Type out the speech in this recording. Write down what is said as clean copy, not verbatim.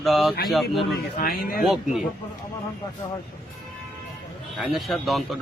হচ্ছে আপনার বক নিয়ে, শাহিনের সাথে দন্ত।